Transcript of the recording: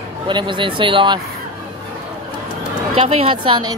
When it was in Sea Life. Guffey had some.